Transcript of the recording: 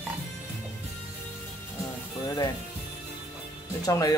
Với đèn. Bên trong này.